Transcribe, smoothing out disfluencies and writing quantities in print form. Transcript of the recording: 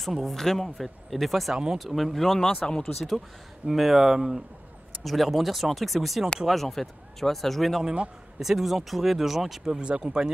Sombre vraiment en fait. Et des fois ça remonte, ou même le lendemain ça remonte aussitôt. Mais je voulais rebondir sur un truc, c'est aussi l'entourage en fait. Tu vois, ça joue énormément. Essayez de vous entourer de gens qui peuvent vous accompagner.